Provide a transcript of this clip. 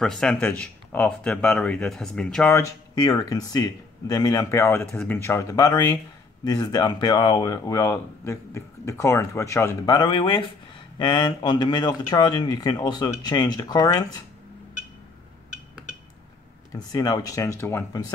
percentage of the battery that has been charged. Here you can see the milliampere hour that has been charged the battery. This is the ampere hour the current we are charging the battery with. And on the middle of the charging, you can also change the current. You can see now it's changed to 1.7.